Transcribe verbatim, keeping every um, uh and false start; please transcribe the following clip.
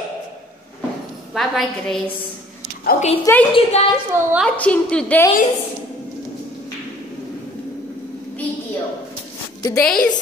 Bye bye, Grace. Okay, thank you guys for watching today's video. Today's.